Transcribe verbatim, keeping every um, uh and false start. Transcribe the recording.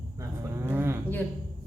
หน้าฝน อืม หยุด